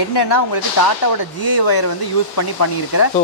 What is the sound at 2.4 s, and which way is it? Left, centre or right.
Speech, left.